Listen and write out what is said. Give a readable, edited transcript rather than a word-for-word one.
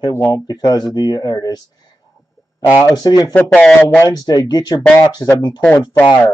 It won't because of the... There it is. Obsidian Football on Wednesday. Get your boxes. I've been pulling fire.